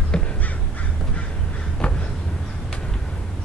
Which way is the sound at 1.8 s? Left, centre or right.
Left.